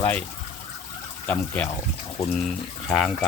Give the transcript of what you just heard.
ไร่ กำแก้ว ขุนช้างก